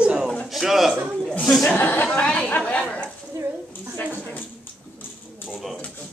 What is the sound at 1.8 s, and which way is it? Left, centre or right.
Speech, left.